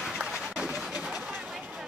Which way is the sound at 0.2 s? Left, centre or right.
Centre.